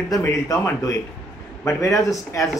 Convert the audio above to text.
The middle term and do it. But whereas as a